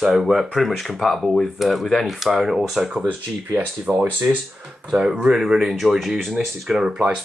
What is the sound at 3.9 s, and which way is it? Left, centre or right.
Speech, right.